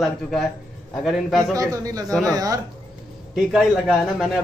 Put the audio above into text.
लग चुका है। अगर इन पैसों के तो नहीं लगा यार, टीका ही लगा है ना मैंने।